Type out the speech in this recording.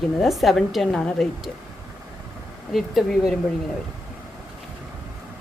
710 ആണ് റേറ്റ്. ഇട്ട് വ്യൂ വരുമ്പോഴിങ്ങനെ വരും.